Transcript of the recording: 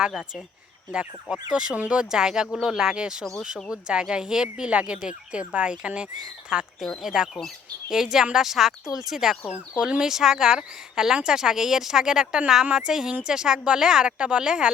আছে। দেখো কত সুন্দর জায়গাগুলো লাগে, সবুজ সবুজ জায়গা, হেভি লাগে দেখতে বা এখানে থাকতেও। এ দেখো এই যে আমরা শাক তুলছি, দেখো কলমি শাক আর হেলাংচা শাক। এই এর শাকের একটা নাম আছে হিংচে শাক বলে, আর একটা বলে।